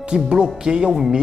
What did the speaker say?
Que bloqueia o